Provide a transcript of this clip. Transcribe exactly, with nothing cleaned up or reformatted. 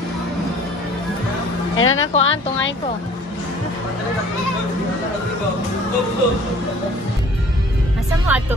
Kailan ako antong ay ko. Asa mo ato?